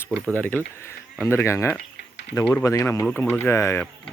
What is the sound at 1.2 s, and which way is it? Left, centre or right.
Speech, left.